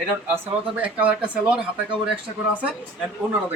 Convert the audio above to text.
এটা সালোয়ার থাকবে এক কালার একটা সালোয়ার, হাতের কাপড় এক্সট্রা করা আছে। এন্ড ওনারা।